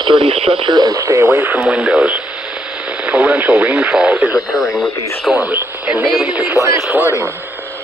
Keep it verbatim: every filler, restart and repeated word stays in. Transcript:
Sturdy structure and stay away from windows. Torrential rainfall is occurring with these storms and may lead to flash flooding.